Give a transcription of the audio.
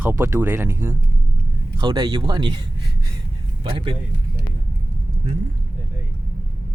เข้าประตูได้แล้วนี่ฮึ เข้าได้อยู่บ่นี่ ไป ได้ ได้ หืม ได้เลย